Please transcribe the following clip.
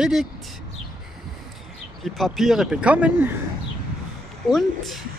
Erledigt, die Papiere bekommen und